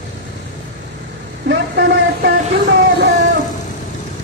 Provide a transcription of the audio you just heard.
लोकताना एकता जिंदाबाद।